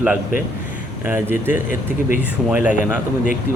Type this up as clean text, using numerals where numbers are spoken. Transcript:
লাগবে যেতে, এর থেকে বেশি সময় লাগে না। তুমি দেখতেই।